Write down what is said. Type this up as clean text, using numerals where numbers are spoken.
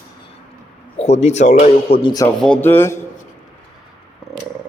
Chłodnica oleju, chłodnica wody.